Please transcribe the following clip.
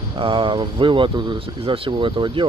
Вывод изо всего этого дела.